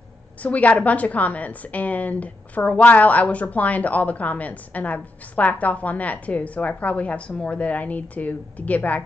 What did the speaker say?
So we got a bunch of comments, and for a while I was replying to all the comments, and I've slacked off on that too, so I probably have some more that I need to get back.